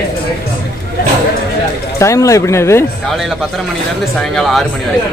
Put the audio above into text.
டைம்ல எப்படிண்ணே இது? காலையில் 10:30 மணிலேருந்து சாயங்காலம் 6 மணி வரைக்கும்.